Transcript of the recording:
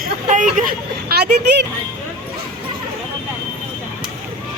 आई ग. आदिती.